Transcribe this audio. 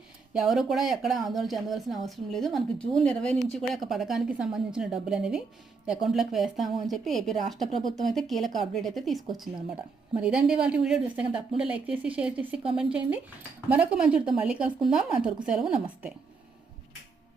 ఎవరు కూడా ఎక్కడ ఆందోళన చెందవలసిన అవసరం లేదు. మనకు జూన్ 20 నుంచి కూడా ఒక పథకానికి సంబంధించిన డబ్బులు అనేవి అకౌంట్లోకి వేస్తాము అని చెప్పి ఏపీ రాష్ట్ర ప్రభుత్వం అయితే కీలక అప్డేట్ అయితే తీసుకొచ్చిందనమాట. మరి ఇదండి వాళ్ళ వీడియో. చూస్తే కనుక తప్పకుండా లైక్ చేసి, షేర్ చేసి, కామెంట్ చేయండి. మరొక మంచి మళ్ళీ కలుసుకుందాం. అంతవరకు సెలవు. నమస్తే.